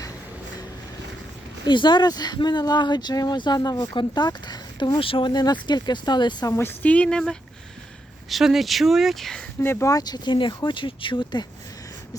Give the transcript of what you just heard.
І зараз ми налагоджуємо заново контакт, тому що вони наскільки стали самостійними, що не чують, не бачать і не хочуть чути.